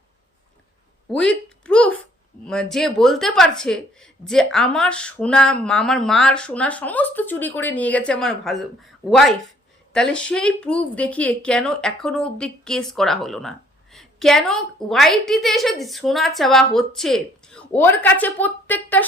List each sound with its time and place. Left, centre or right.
1.1 s a woman's voice: centre